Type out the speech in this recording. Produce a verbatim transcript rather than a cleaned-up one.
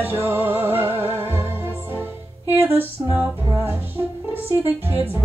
Hear the snow crush, see the kids.